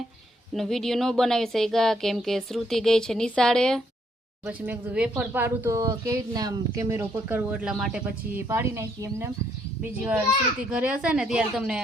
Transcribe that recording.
નો video ન બનાવી શક્યા, કેમ કે શ્રુતિ ગઈ છે નિશાળે. પછી મેં કીધું વેફર પાડું તો કેવી રીતના આમ કેમેરો પકડવો, એટલા માટે પછી પાડી નાખી એમને. બીજી વાર શ્રુતિ ઘરે હશે ને ત્યારે તમને.